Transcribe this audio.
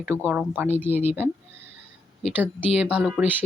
একটু গরম পানি দিয়ে দিবেন। এটা দিয়ে ভালো করে।